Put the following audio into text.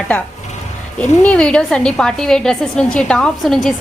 ఎన్ని వీడియోస్ అండి, party wear dresses నుంచి, టాప్స్ నుంచి.